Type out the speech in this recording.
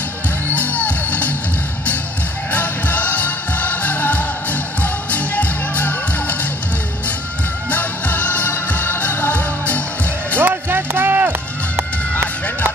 Los, Setze!